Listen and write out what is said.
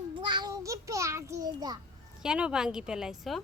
বাঙ্গি পেঁয়াজি দা। কেন ভাঙ্গি ফেলাইছো?